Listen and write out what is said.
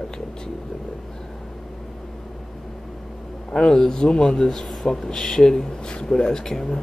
I can't see it. I know the zoom on this fucking shitty, stupid ass camera.